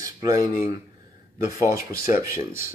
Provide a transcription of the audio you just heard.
Explaining the false perceptions.